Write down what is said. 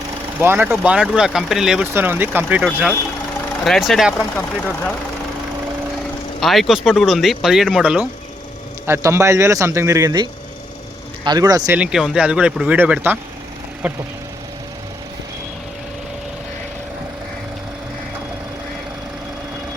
Bonnet కూడా company లేబుల్స్తోనే ఉంది, complete original. Right side apron complete original. ఆ ఈకోస్పోర్ట్ కూడా ఉంది, 17 మోడలు, అది 95,000 సంథింగ్ తిరిగింది. అది కూడా సేలింగ్కే ఉంది, అది కూడా ఇప్పుడు వీడియో పెడతా, పట్టుకో.